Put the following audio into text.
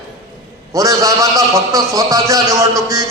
कोरे साहेबांना फक्त स्वतःच्या निवडणुकीत.